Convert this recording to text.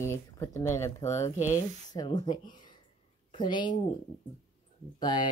You can put them in a pillowcase. I'm like putting by.